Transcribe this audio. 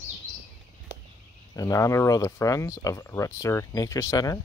In honor of the Friends of Retzer Nature Center,